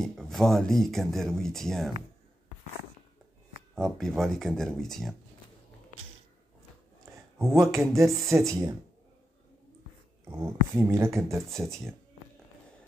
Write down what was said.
فالي كان دار huitième، هابي فالي كان دار huitième، هو كان دار septième، هو femelle كان دارت septième.